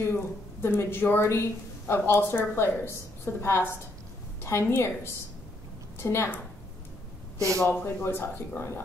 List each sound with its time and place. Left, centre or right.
0.6 s a woman's voice: left
7.3 s speech: right
7.7 s speech: left